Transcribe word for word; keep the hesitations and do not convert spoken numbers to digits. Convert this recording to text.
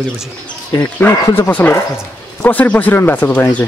बजेपछि। ए, यहीँ खुल्छ पसलहरू? कसरी बसिरहनु भएको छ तपाईँ चाहिँ?